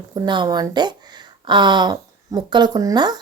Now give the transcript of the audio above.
కలుపుకున్నాము అంటే ఆ ముక్కలకున్న.